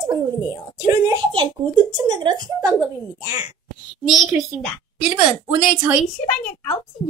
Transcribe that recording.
방법이네요. 결혼을 하지 않고 노총각으로 사는 방법입니다. 네, 그렇습니다. 여러분, 오늘 저희 실바니안 9시.